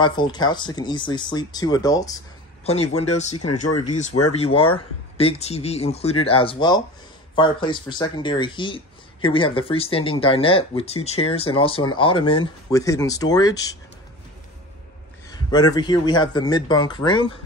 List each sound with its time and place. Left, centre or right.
0.0 s speech: centre
15.2 s speech: centre